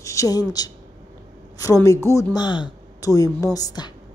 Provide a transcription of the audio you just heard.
Change from a good man to a monster.